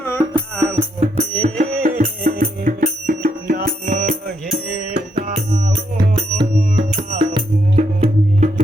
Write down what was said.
उठा उठी, नाम घेता उठा उठी.